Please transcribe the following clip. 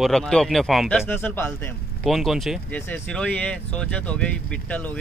और रखते हो अपने फार्म पे? 10 नस्ल पालते हैं हम। कौन कौन सी? जैसे सिरोही है, सोजत हो गई, बिट्टल हो गई।